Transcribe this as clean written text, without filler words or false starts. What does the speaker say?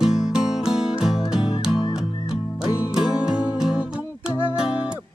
ไปอยู่กรุงเทพ